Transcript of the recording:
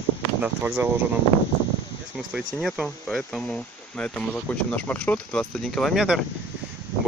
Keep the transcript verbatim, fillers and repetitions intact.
До автовокзала уже нам смысла идти нету, поэтому на этом мы закончим наш маршрут. двадцать один километр.